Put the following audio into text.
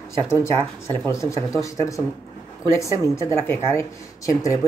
Și atunci să le folosim sănătos și trebuie să culeg semințe de la fiecare ce îmi trebuie.